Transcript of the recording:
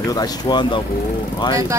이거 날씨 좋아한다고. 아이.